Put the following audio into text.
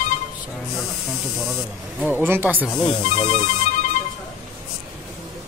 Phone তো ধরা যাবে না। ও, ওজন তো আছে ভালো। হ্যাঁ, ভালো।